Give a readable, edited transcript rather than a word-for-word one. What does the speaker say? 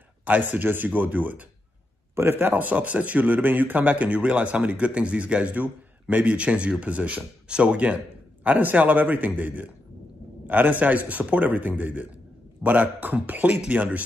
I suggest you go do it. But if that also upsets you a little bit and you come back and you realize how many good things these guys do, maybe it changes your position. So again, I didn't say I love everything they did. I didn't say I support everything they did. But I completely understand.